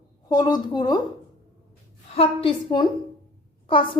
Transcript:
হলুদ গুঁড়ো, half teaspoon.